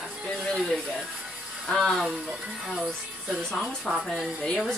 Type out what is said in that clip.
It was really, really good. What else? So the song was popping, video was